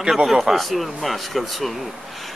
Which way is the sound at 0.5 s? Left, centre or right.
Centre.